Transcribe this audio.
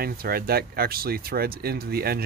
Thread that actually threads into the engine.